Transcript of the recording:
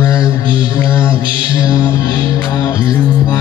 Without you.